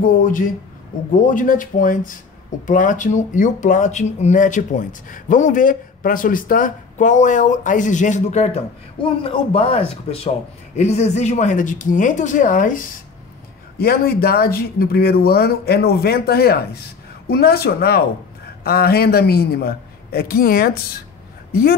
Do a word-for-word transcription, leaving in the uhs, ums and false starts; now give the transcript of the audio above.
Gold, o Gold Net Points, o Platinum e o Platinum Net Points. Vamos ver para solicitar qual é a exigência do cartão. O, o básico, pessoal, eles exigem uma renda de quinhentos reais e a anuidade no primeiro ano é noventa reais. O nacional, a renda mínima é quinhentos e